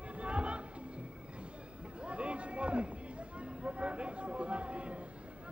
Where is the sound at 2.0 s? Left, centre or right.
Right.